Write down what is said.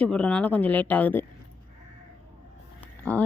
போடுறதுனால கொஞ்சம் லேட் ஆகுது.